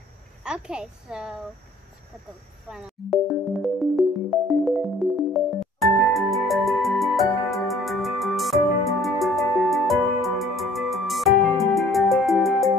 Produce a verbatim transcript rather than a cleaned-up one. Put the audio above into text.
Okay, so let's put the funnel.